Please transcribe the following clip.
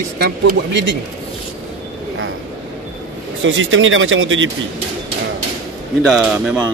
Tanpa buat bleeding. So sistem ni dah macam MotoGP. Ni dah memang.